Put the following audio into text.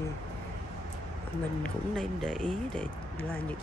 Mình cũng nên để ý để là những.